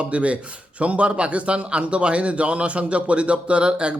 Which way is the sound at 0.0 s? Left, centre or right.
Right.